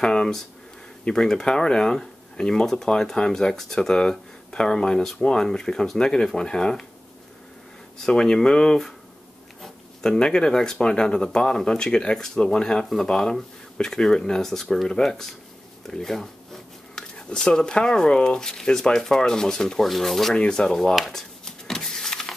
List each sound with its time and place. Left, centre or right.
0.0 s a sound: centre
1.0 s speech: centre
8.0 s speech: centre
10.0 s speech: centre
20.3 s speech: centre
21.1 s a sound: centre